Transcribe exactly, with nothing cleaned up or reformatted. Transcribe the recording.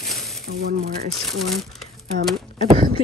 One more is score. Um, I bought